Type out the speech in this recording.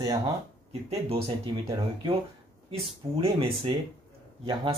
यहाँ कितने 2 सेंटीमीटर होंगे। क्यों? इस पूरे में से यहाँ।